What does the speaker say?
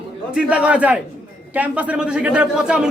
চিন্তা করা যায় ক্যাম্পাসের মধ্যে সেক্ষেত্রে পচা।